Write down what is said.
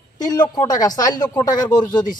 3 লক্ষ টাকা 4 লক্ষ টাকার গরু যদি